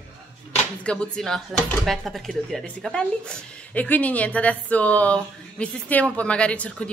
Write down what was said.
Mi sgabuzzino la scopetta perché devo tirare sui capelli. E quindi niente, adesso mi sistemo, poi magari cerco di